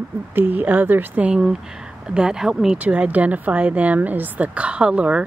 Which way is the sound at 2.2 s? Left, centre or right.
Centre.